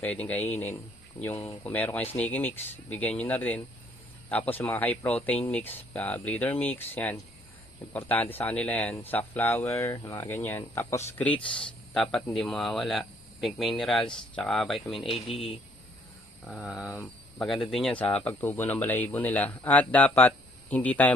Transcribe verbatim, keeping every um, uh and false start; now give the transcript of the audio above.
Pwedeng kainin. Yung kung meron kayong sneaky mix, bigyan nyo na rin. Tapos yung mga high protein mix, uh, breeder mix, yan. Importante sa kanila yan. Safflower, mga ganyan. Tapos grits, dapat hindi mawawala. Pink minerals, tsaka vitamin A, D, E. Um, maganda din yan sa pagtubo ng balahibo nila. At dapat hindi tayo